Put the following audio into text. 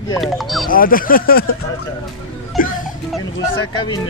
गया है। अच्छा। लेकिन गुस्सा कभी।